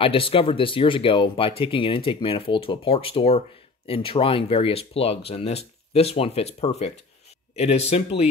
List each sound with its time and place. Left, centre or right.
0.0 s speech: left